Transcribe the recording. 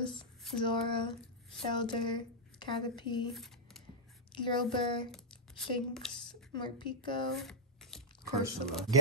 Zora, Shellder, Caterpie, Drilbur, Shinx, Morpeko, Corsola.